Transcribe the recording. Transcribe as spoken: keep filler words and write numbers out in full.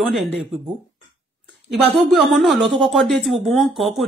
Wọ́n dẹ̀ ń dẹ ìpè bó. Ìgbà tó gbé ọmọ náà lọ, tó kọ́kọ́ dé, tí gbogbo wọn kọ́ kò.